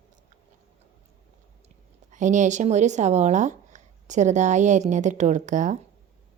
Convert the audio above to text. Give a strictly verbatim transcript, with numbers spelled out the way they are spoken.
അതിനുശേഷം ഒരു സവോള ചെറുതായി അരിഞ്ഞത് ഇട്ട് കൊടുക്കുക.